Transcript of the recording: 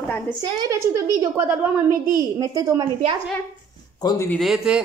Se vi è piaciuto il video qua dall'uomo MD, mettete un bel mi piace. Condividete.